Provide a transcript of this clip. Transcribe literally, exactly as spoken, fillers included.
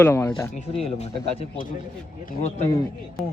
হলো মালটা। মিশরি এলো মালটা, গাছে প্রচুর গ্রোথ থাকে।